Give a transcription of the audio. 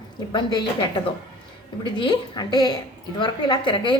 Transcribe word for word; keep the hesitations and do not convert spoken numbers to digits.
ఇబ్బంది అయ్యి పెట్టదు. ఇప్పుడు ఇది అంటే ఇదివరకు ఇలా తిరగే.